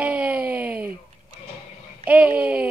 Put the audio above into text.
A. A.